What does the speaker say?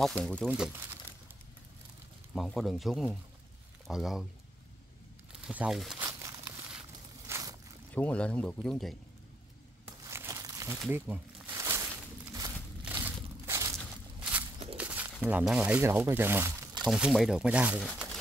Ốc này của chú anh chị mà không có đường xuống luôn. Trời ơi, nó sâu, xuống rồi lên không được của chú anh chị. Hết biết mà nó làm đáng lẫy cái lỗ đó chứ mà không xuống bẫy được mới đau.